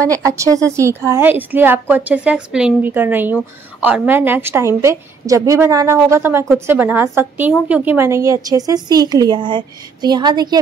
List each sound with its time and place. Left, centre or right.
0.0 s a woman's voice: centre